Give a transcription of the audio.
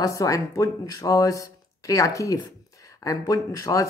So einen bunten Strauß, kreativ, einen bunten Strauß.